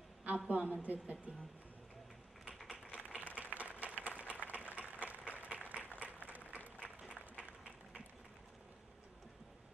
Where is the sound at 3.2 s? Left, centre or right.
Right.